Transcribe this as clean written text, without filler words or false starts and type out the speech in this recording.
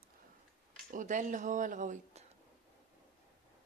وده اللي هو الغويط.